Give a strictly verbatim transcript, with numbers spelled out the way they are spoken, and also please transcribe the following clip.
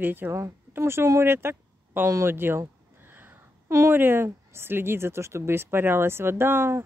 Ответила, потому что у моря так полно дел. Море следит за то, чтобы испарялась вода.